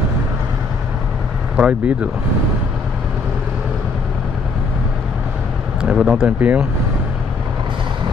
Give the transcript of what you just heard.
Proibido. Eu vou dar um tempinho.